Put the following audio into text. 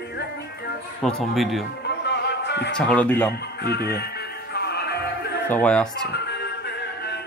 প্রথম ভিডিও ইচ্ছা করে দিলাম ইউটিউবে, সবাই আসছে।